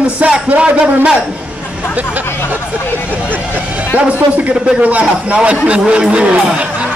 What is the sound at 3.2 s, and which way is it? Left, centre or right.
Vehicle, right.